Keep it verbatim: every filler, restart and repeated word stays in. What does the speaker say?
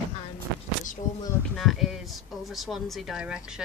And the storm we're looking at is over Swansea direction.